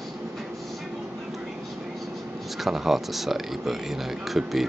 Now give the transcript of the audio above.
It's kind of hard to say, but you know, it could be.